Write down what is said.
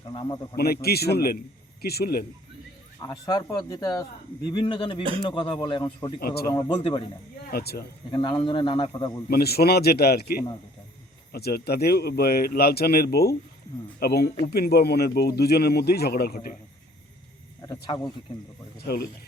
কারণ আমরা তো মানে কি শুনলেন, কি শুনলেন? আসার পর যেটা বিভিন্ন জনে বিভিন্ন কথা বলে, এখন সঠিক কথা তো আমরা বলতে পারি না। আচ্ছা। এখানে নানান জনে নানা কথা বলতে, মানে শোনা যেটা আর কি। শোনা যেটা। আচ্ছা, তাতে লালচানের বউ এবং উপিন বর্মনের বউ দুজনের মধ্যেই ঝগড়া ঘটে একটা ছাগলকে কেন্দ্র করে। ছাগল।